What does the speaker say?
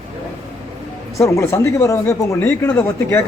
Sir, உங்களை சந்திக்க வரவங்க இப்போ உங்களை நீக்கினதை பற்றி கேட்க.